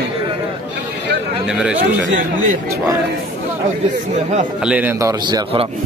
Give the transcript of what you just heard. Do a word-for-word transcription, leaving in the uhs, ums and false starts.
النمرة جوج. تبارك. خليني ندور الجهة الأخرى.